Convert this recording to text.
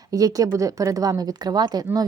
яке буде перед вами відкривати нові.